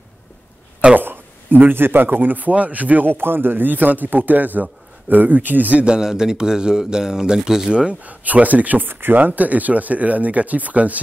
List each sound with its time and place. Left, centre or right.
0.9 s speech: right
5.9 s speech: centre
8.0 s speech: right